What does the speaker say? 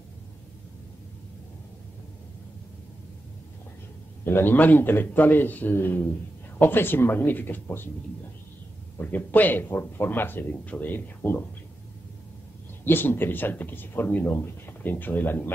El animal intelectual ofrece magníficas posibilidades, porque puede formarse dentro de él un hombre. Y es interesante que se forme un hombre dentro del animal.